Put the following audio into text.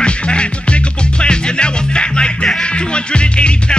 I had some thinkable plans and now I'm fat like that. 280 pounds.